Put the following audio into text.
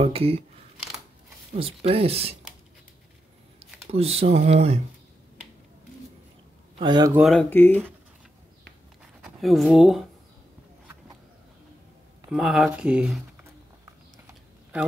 Aqui os pés, posição ruim. Aí agora aqui eu vou amarrar aqui. É.